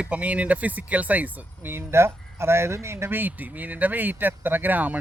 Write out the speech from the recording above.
ഇപ്പം മീനിന്റെ physical size, മീനിന്റെ, അതായത് മീനിന്റെ വെയിറ്റ് എത്ര ഗ്രാം.